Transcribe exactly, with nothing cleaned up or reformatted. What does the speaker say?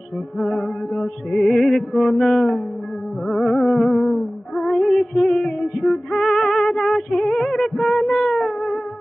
সুধা রসের কণা, হয় সে সুধা রসের কণা।